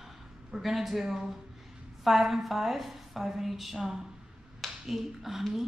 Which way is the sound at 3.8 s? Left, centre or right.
Centre.